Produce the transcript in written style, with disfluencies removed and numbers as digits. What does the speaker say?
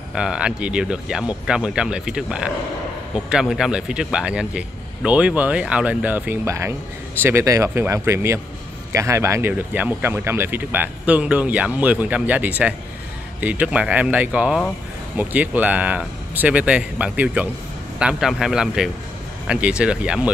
Anh chị đều được giảm 100% lệ phí trước bạ, 100% lệ phí trước bạ nha anh chị. Đối với Outlander phiên bản CVT hoặc phiên bản Premium, cả hai bản đều được giảm 100% lệ phí trước bạ, tương đương giảm 10% giá trị xe. Thì trước mặt em đây có một chiếc là CVT bản tiêu chuẩn 825 triệu, anh chị sẽ được giảm 10.